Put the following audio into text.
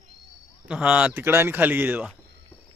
हा, तिकडं आणि खाली गेले बा.